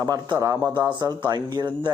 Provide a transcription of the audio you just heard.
சமர்த்த ராமதாசர் தங்கியிருந்த.